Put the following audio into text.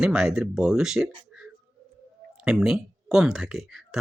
মায়েদের বয়সের এমনি কম থাকে।